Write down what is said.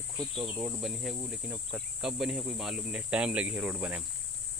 खुद। तो अब रोड बनी है वो, लेकिन अब कब बनी है कोई मालूम नहीं, टाइम लगी है रोड बने में।